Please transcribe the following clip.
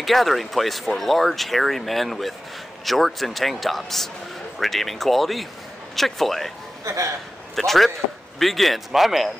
A gathering place for large, hairy men with jorts and tank tops. Redeeming quality? Chick-fil-A. The trip begins, my man.